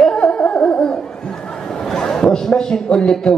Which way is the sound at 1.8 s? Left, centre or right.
Centre.